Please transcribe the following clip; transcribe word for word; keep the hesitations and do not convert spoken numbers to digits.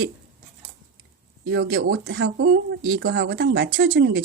여기 옷하고 이거하고 딱 맞춰주는 게.